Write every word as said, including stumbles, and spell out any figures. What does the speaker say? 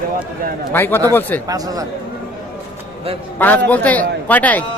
ভাই কত বলছে? পাঁচ হাজার। পাঁচ বলতে কয়টায়?